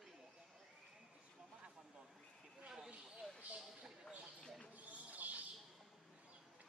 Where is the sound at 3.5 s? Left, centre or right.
Centre.